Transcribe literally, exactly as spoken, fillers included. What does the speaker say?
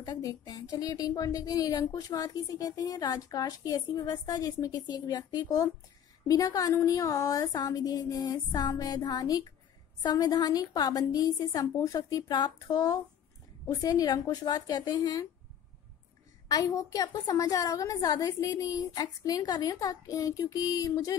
तक देखते हैं। चलिए एटीन पॉइंट देखते हैं। निरंकुशवाद किसे कहते हैं? राजकाज की ऐसी व्यवस्था जिसमें किसी एक व्यक्ति को बिना कानूनी और संवैधानिक संवैधानिक पाबंदी से संपूर्ण शक्ति प्राप्त हो, उसे निरंकुशवाद कहते हैं। I hope कि आपको समझ आ रहा होगा। मैं ज़्यादा इसलिए नहीं एक्सप्लेन कर रही हूँ ताकि क्योंकि मुझे।